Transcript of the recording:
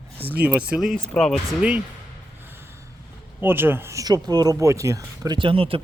Зліва цілий, справа цілий. Отже, що по роботі? Притягнути.